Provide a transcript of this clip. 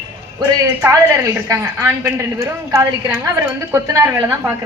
ஒரு காதலர்கள் இருக்காங்க, ஆண் பெண் ரெண்டு பேரும் காதலிக்கிறாங்க. அவர் வந்து கொத்தனார் வேலை தான் பாக்குறாரு.